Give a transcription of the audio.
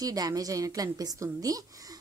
Damage అయినట్లు అనిపిస్తుంది.